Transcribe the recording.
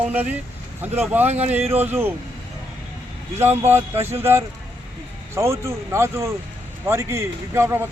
ఉన్నది. అందులో భాగంగానే ఈరోజు నిజామాబాద్ తహసీల్దార్ సౌత్ నార్త్ వారికి విజ్ఞాపన.